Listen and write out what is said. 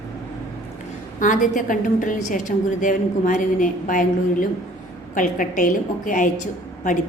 ആദ്യത്തെ കണ്ടുമുട്ടലിനു ശേഷം ഗുരുദേവൻ കുമാരുവിനെ ബാംഗ്ലൂരിലും കൽക്കട്ടയിലും ഒക്കെ അയച്ചു.